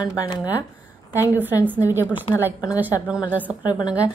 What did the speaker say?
பண்ணுங்கள். Thank you friends. இந்த video பிடிச்சிருந்தா லைக் பண்ணுங்கள், ஷேர் பண்ணுங்கள், மறக்காம சப்ஸ்கிரைப் பண்ணுங்கள்.